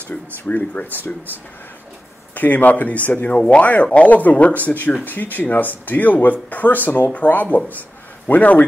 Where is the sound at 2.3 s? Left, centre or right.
Left.